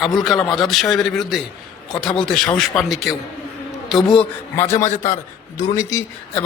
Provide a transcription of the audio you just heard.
আবুল কালাম আজাদ সাহেবের বিরুদ্ধে কথা বলতে সাহস পাননি কেউ। তবুও মাঝে মাঝে তার দুর্নীতি এবং